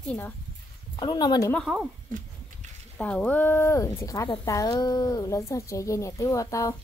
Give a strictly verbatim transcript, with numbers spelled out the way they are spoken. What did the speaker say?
Gì nữa ở lúc nào mà nếu mà hao tao ơi chỉ khá là tao lên sao chơi gì nhỉ tiêu tao.